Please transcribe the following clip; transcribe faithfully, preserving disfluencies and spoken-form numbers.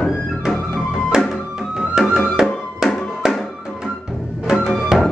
(no speech)